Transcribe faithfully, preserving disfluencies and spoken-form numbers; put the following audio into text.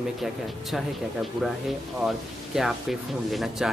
में क्या क्या अच्छा है, क्या क्या बुरा है और क्या आपको ये फ़ोन लेना चाहिए।